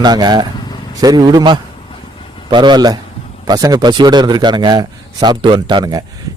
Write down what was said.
சொன்னாங்க. சரி விடுமா, பரவாயில்ல, பசங்க பசியோடு இருந்திருக்கானுங்க, சாப்பிட்டு வந்துட்டானுங்க.